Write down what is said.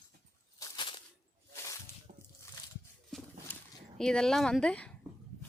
இதெல்லாம் வந்து.